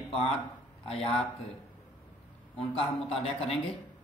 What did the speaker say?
5 आयात उनका हम मुताला करेंगे।